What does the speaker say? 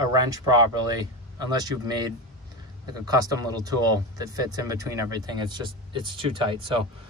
A wrench properly unless you've made like a custom little tool that fits in between everything. It's too tight. So